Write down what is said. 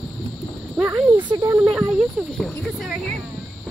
Man, I need to sit down and make my YouTube video. You can sit right here.